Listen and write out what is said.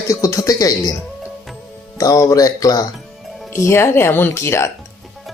কোথা থেকে আইলেন? তাও আবার একলা? ইহার এমন কি রাত?